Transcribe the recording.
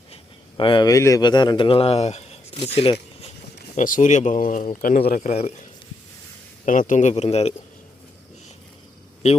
வெயில் இப்போ தான் 2 நாளாக திருச்சியில் சூரிய பகவான் கண்ணு திறக்கிறாரு. எல்லாம் தூங்க பிறந்தார். லீவு.